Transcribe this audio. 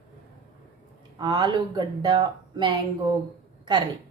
ఆలుగడ్డ mango curry.